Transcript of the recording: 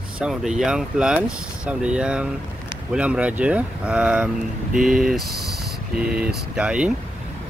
Some of the young plants, some of the young Ulam Raja. This is dying.